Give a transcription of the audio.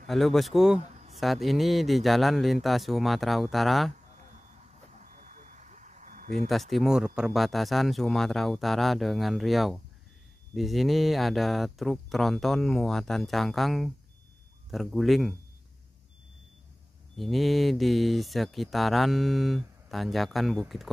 Halo bosku, saat ini di jalan lintas Sumatera Utara, lintas timur perbatasan Sumatera Utara dengan Riau. Di sini ada truk tronton muatan cangkang terguling. Ini di sekitaran tanjakan Bukit.